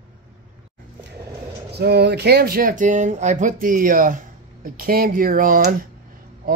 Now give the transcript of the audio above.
So the camshaft in, I put the cam gear on.